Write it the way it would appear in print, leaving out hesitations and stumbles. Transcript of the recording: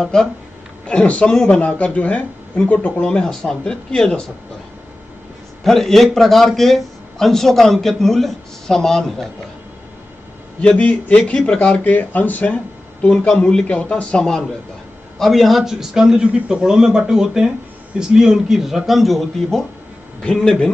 बनाकर, समूह बनाकर जो है उनको टुकड़ों में हस्तांतरित किया जा सकता है। फिर एक प्रकार के अंशों का अंकित मूल्य समान रहता है। यदि एक ही प्रकार के अंश हैं तो उनका मूल्य क्या होता है, समान रहता है। अब यहाँ स्कंद जो कि टुकड़ों में बटे होते हैं, इसलिए उनकी रकम जो होती है वो भिन्न भिन्न।